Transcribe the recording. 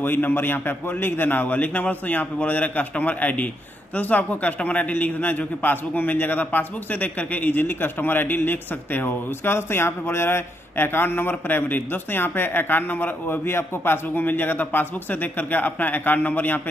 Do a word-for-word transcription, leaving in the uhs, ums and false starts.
वही नंबर यहाँ पे आपको लिख देना होगा। लिखने पर दोस्तों यहाँ पे बोला जा रहा है customer I D, तो दोस्तों आपको customer I D लिख देना है जो कि पासबुक में मिल जाएगा। तो पासबुक से देख करके easily customer I D लिख सकते हो। उसके बाद दोस्तों यहाँ पे बोला जा रहा है account number primary. दोस्तों यहाँ पे अकाउंट नंबर वो भी आपको पासबुक में मिल जाएगा, तो पासबुक से देख करके अपना अकाउंट नंबर यहाँ पे।